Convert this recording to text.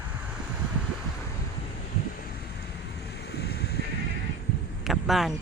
กลับบ้าน